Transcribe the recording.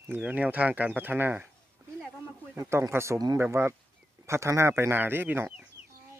นี่แล้วแนวทางการพัฒนา นี่แหละก็มาคุย มันต้องผสมแบบว่าพัฒนาไปหนาเด้พี่น้อง ใช่